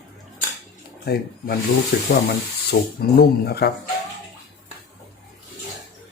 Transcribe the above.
ให้มันรู้สึกว่ามันสุกมันนุ่มนะครับ